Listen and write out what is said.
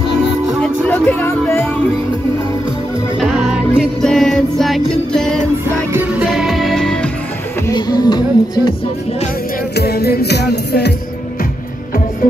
It's looking at me. I can dance, I can dance, I can dance. Diamonds on the face.